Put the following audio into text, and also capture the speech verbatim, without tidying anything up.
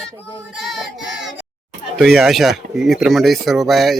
तर या अशा मित्रमंडळी सर्व बाया.